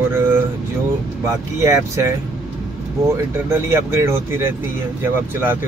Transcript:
और जो बाकी ऐप्स हैं वो इंटरनली अपग्रेड होती रहती हैं जब आप चलाते।